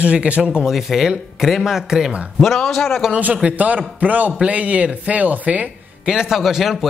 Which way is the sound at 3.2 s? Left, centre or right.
Right.